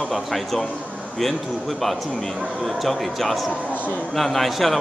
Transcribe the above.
到达台中，沿途会把住民都交给家属。是。那南下的。